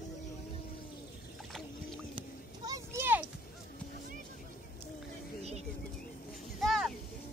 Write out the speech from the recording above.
Вот здесь. Там.